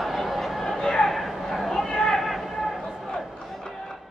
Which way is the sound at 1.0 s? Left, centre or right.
Centre.